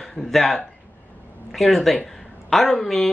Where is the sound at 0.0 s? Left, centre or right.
Centre.